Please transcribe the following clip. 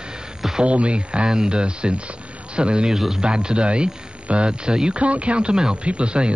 Before me and since. Certainly the news looks bad today, but you can't count them out. People are saying